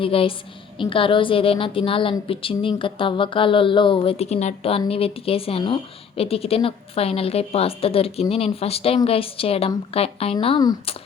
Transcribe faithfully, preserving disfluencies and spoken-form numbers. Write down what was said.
Guys. ఇంకా ఆ రోజు ఏదైనా తినాలనిపించింది. ఇంకా తవ్వకాలలో వెతికినట్టు అన్నీ వెతికేసాను. వెతికితే నాకు ఫైనల్గా ఈ పాస్తా దొరికింది. నేను first time guys చేయడం, అయినా.